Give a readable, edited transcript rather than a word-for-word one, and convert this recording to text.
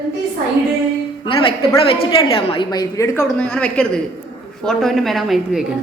ഇങ്ങനെ ഇവിടെ വെച്ചിട്ടല്ല ഈ മയിൽപ്പീലി എടുക്ക അവിടുന്ന്. അങ്ങനെ വെക്കരുത്. ഫോട്ടോന്റെ മേലെ മയിൽപ്പീലി വെക്കരുത്.